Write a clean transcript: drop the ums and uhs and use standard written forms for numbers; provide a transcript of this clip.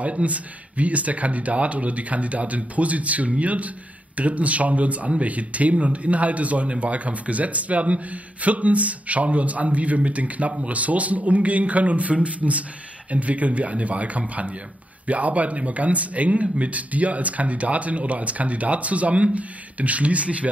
Zweitens, wie ist der Kandidat oder die Kandidatin positioniert? Drittens schauen wir uns an, welche Themen und Inhalte sollen im Wahlkampf gesetzt werden. Viertens schauen wir uns an, wie wir mit den knappen Ressourcen umgehen können. Und fünftens entwickeln wir eine Wahlkampagne. Wir arbeiten immer ganz eng mit dir als Kandidatin oder als Kandidat zusammen, denn schließlich